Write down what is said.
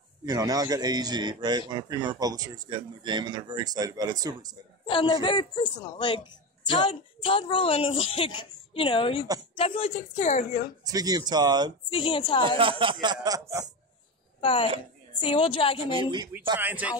You know, now I've got AEG, right? One of the premier publishers getting the game, and they're very excited about it. Super excited. And they're very personal. Like, Todd Rowland is like, you know, he definitely takes care of you. Speaking of Todd. Speaking of Todd. Yes. But, see, we'll drag him in. We try and take